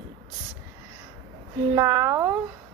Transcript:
Now.